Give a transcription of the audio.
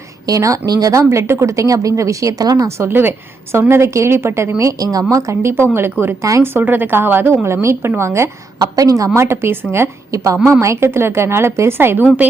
ஏன்னா நீங்கள் தான் பிளட்டு கொடுத்தீங்க அப்படிங்கிற விஷயத்தெல்லாம் நான் சொல்லுவேன். சொன்னதை கேள்விப்பட்டதுமே எங்கள் அம்மா கண்டிப்பாக உங்களுக்கு ஒரு thanks சொல்கிறதுக்காகவாது உங்களை மீட் பண்ணுவாங்க. அப்போ நீங்கள் அம்மாட்ட பேசுங்க. இப்போ அம்மா மயக்கத்தில் இருக்கிறனால பெருசாக எதுவும்.